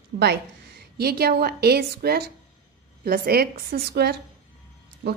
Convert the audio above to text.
By ये क्या हुआ, a square plus x square.